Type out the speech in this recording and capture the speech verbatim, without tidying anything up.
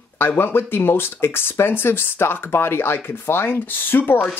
I went with the most expensive stock body I could find, super